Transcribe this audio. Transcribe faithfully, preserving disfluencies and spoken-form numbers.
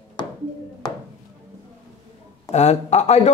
And I, I don't.